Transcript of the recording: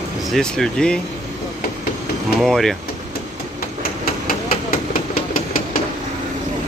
Здесь людей море.